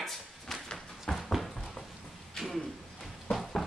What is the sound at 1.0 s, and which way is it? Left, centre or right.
Horse, centre.